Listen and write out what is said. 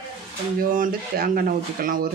கொஞ்சோண்டு தேங்காய் எண்ணெய் ஊற்றிக்கலாம். ஒரு